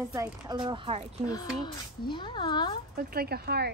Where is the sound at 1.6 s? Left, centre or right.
Centre.